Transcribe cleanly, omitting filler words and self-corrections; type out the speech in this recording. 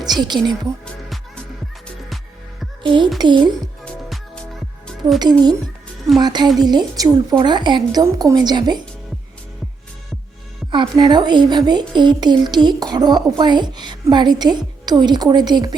ছেঁকে নেব। এই তেল প্রতিদিন মাথায় দিলে চুল পড়া একদম কমে যাবে। আপনারাও এইভাবে এই তেলটি ঘরোয়া উপায়ে বাড়িতে তৈরি করে দেখবেন।